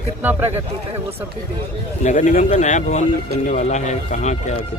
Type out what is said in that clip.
कितना प्रगति पे है वो सब भी देख। नगर निगम का नया भवन बनने वाला है, कहाँ क्या?